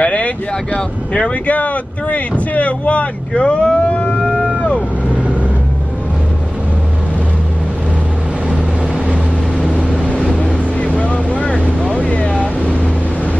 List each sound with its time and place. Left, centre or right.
0.0 s wind noise: left
0.7 s speech: left
1.5 s speech: left
10.0 s vehicle: left